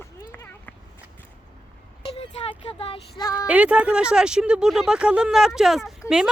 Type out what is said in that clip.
Evet arkadaşlar. Evet arkadaşlar, şimdi burada bakalım ne yapacağız. Mehmet.